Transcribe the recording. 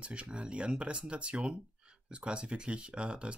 Zwischen einer leeren Präsentation, das ist quasi wirklich, da ist